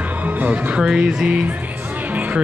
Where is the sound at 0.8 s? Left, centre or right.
Centre.